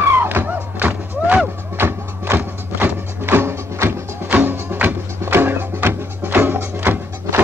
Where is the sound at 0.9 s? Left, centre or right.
Centre.